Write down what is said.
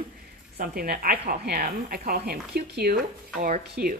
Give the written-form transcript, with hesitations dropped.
Something that I call him. I call him QQ or Q.